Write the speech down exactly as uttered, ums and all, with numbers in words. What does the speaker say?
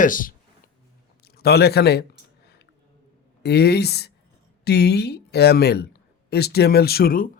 শেষ। তাহলে এখানে H T M L H T M L শুরু।